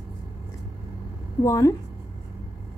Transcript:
1.